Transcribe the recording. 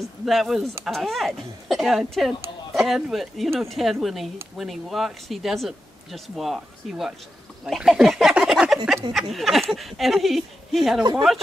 That was us. Ted. Yeah, Ted. Ted, you know Ted, when he walks, he doesn't just walk. He walks like that. And he had a watch.